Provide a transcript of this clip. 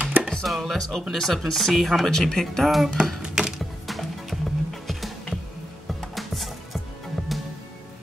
So let's open this up and see how much it picked up.